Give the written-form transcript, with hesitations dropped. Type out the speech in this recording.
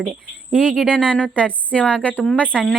ಈ ಗಿಡ ನಾನು ತರಿಸುವಾಗ ತುಂಬ ಸಣ್ಣ.